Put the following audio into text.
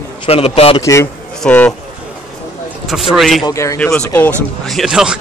Just went to the barbecue for free. It was awesome. You know.